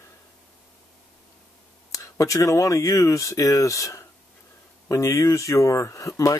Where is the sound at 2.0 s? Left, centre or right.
Left.